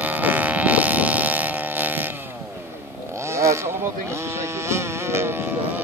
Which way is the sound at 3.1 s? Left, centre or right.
Right.